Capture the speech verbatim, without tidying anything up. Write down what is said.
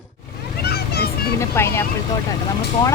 ഇത് പിന്നെ പൈനാപ്പിൾ തോട്ടമാണ്. നമ്മൾ പോണ.